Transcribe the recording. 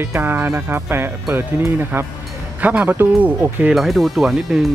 ริกานะครับเปิดที่นี่นะครับค่าผ่านประตูโอเคเราให้ดูตั๋วนิดนึง